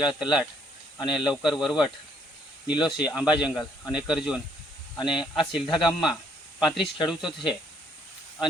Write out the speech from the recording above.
તલાટ અને લવકર વરવટ, નિલોસી, આંબા જંગલ અને કરજુન અને આ સિલધા ગામમાં 35 ખેડૂતો છે.